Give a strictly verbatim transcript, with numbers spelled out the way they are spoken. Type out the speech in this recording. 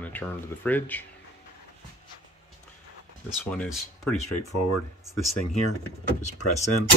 I'm gonna turn to the fridge. This one is pretty straightforward. It's this thing here. Just press in.